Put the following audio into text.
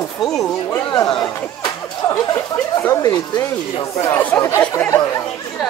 Food, wow. So many things.